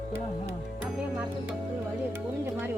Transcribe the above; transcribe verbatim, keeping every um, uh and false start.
அப்படியே மரத்துக்கு பக்கத்தில் வழி புரிஞ்ச மாதிரி.